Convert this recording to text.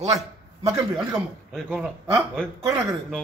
Wallahi. Ma kempe, andi kamo. Oui, corona. Ha? Oui. Corona kare. No.